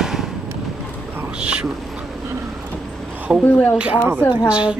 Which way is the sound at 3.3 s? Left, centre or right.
Right.